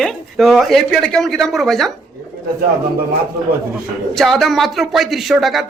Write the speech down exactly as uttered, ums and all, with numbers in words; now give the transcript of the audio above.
তো এই পেয়ারটা কেমন কি দাম পড়বে ভাইজান? এটা চা দাম ভাই মাত্র পঁয়ত্রিশশো টাকা। চা দাম মাত্র পঁয়ত্রিশশো টাকা।